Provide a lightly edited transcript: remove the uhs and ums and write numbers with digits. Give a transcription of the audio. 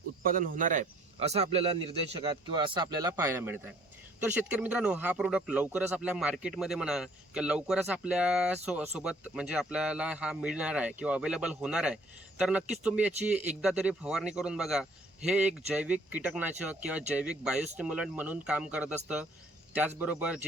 उत्पादन होणार आहे असं आपल्याला निर्देशकात किंवा असं आपल्याला पाहायला मिळत आहे. तर शेतकरी मित्रांनो, हा प्रोडक्ट लवकरच आपल्या मार्केटमध्ये म्हणा किंवा लवकरच आपल्या सोबत म्हणजे आपल्याला हा मिळणार आहे किंवा अवेलेबल होणार आहे. तर नक्कीच तुम्ही याची एकदा तरी फवारणी करून बघा. हे एक जैविक कीटकनाशक किंवा जैविक बायोस्टिम्युलंट म्हणून काम करत असतं. त्याचबरोबर जे